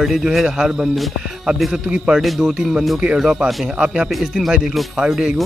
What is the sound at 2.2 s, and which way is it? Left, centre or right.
A man's voice, centre.